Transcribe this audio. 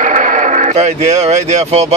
Right there, followed by.